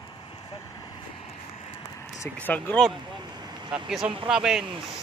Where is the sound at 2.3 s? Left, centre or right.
Left.